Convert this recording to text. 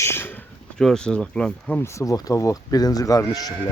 Görürsünüz bax bunların hamısı votavot, birinci qarın eşəkləri.